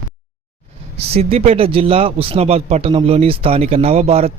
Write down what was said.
సిద్దిపేట జిల్లా హుస్నాబాద్ పట్టణంలోని స్థానిక నవభారత్